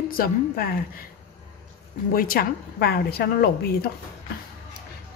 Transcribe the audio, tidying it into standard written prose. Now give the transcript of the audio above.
Giấm và muối trắng vào để cho nó lổ bì thôi.